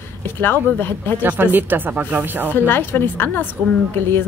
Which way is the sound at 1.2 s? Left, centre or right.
Right.